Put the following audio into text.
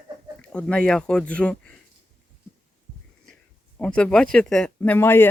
Одна я ходжу. Оце, бачите, немає.